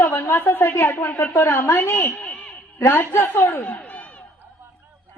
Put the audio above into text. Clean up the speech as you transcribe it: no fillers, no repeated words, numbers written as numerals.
वनवासासाठी आठवण करतो. रामाने राज्य सोडून.